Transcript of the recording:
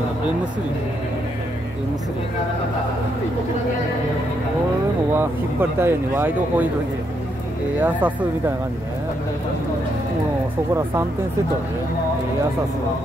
M3。M3。これも引っ張りたいようにワイドホイールにエアサスみたいな感じでね。もうそこら3点セットだね。エアサス。